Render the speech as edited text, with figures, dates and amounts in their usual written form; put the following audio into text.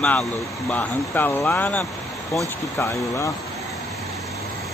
Maluco, o barranco tá lá na ponte que caiu lá.